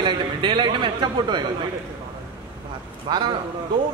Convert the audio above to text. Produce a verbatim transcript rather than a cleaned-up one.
Light में, day light में अच्छा फोटो आएगा। बाहर बाहर दो।